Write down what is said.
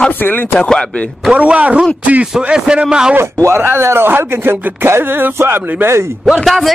Xabsiga lintaa ku cabbee. War waa runtiisu, SNM maaha wux. War adeero, halgankan kaadida soo cabnay maayi. War taas.